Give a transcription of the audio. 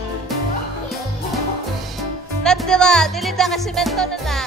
Not dira, dili da ka semento na na.